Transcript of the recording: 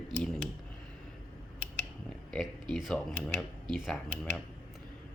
E 1 X E 2เห็นไหมครับ E 3เห็นไหมครับ